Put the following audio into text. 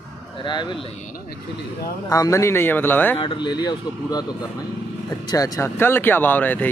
Arrival नहीं है ना एक्चुअली, आमदनी नहीं है मतलब है। ऑर्डर ले लिया उसको पूरा तो करना ही। अच्छा, कल क्या भाव रहे थे?